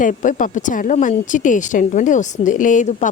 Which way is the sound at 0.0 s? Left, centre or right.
Left.